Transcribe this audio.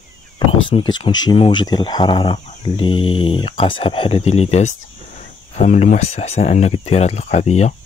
بالخصوص ملي كتكون شي موجه ديال الحرارة اللي قاصحة بحال هادي اللي دازت، فمن المستحسن انك دير هاد القضية.